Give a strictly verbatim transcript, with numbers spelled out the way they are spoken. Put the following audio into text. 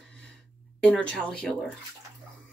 Inner child healer.